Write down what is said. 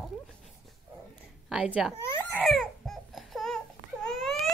Ajde.